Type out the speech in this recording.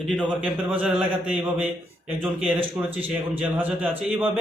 নগর ক্যাম্পের বাজার এলাকাতে এইভাবে একজনকে অ্যারেস্ট করেছি, সে এখন জেল হাজতে আছে। এইভাবে।